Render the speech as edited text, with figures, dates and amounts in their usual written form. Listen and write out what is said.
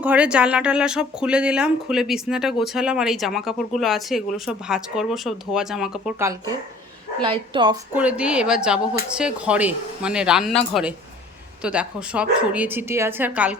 ঘরে জানলা টালনা সব খুলে দিলাম, খুলে বিছনাটা গোছালাম। আর এই জামা কাপড়গুলো আছে, এগুলো সব ভাঁজ করবো, সব ধোয়া জামা কাপড় কালকে। লাইটটা অফ করে দিয়ে এবার যাব হচ্ছে ঘরে, মানে রান্নাঘরে। তো দেখো সব ছড়িয়ে ছিটিয়ে আছে। আর কালকে।